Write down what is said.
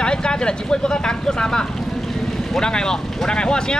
彼加起来一尾阁较重，阁300。有人爱无？有人爱发声。